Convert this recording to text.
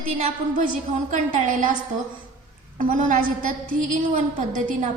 आपण भजी खाऊन कंटाळलेला असतो, म्हणून आज इथं 3 in 1 पद्धतीनं.